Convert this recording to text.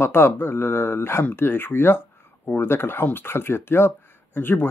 طاب اللحم تاعي شوية وذاك الحمص دخل فيه الطياب، نجيبو.